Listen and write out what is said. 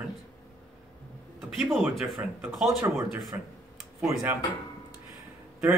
The people were different. The culture were different. For example, there